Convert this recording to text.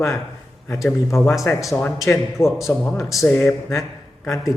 ว่าอาจจะมีภาวะแทรกซ้อน เช่น พวกสมองอักเสบนะการติด